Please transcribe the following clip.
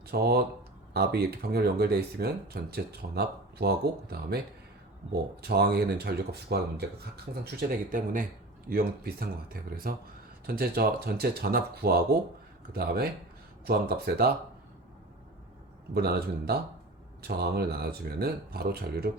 전압이 이렇게 병렬 연결되어 있으면 전체 전압 구하고 그 다음에 뭐 저항에는 전류값 구하는 문제가 항상 출제되기 때문에 유형 비슷한 것 같아요. 그래서 전체 전압 구하고 그 다음에 구한 값에다 뭘 나눠주면 된다? 저항을 나눠주면은 바로 전류를.